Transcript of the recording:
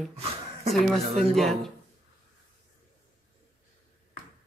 Sono rimasta indietro.